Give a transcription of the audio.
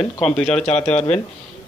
কম্পিউটারও চালাতে পারবেন।